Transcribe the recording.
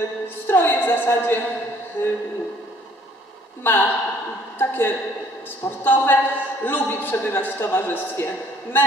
Stroje w zasadzie ma takie sportowe, lubi przebywać w towarzystwie.